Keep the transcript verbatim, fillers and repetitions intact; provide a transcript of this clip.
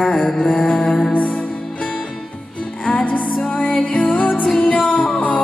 Madness. I just want you to know.